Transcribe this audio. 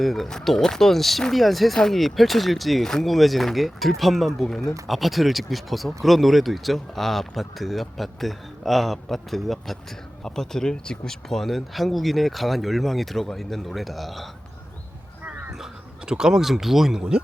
또 어떤 신비한 세상이 펼쳐질지 궁금해지는 게 들판만 보면은 아파트를 짓고 싶어서 그런 노래도 있죠. 아, 아파트 아파트 아, 아파트 아파트 아파트를 짓고 싶어하는 한국인의 강한 열망이 들어가 있는 노래다. 저 까마귀 지금 누워 있는 거냐?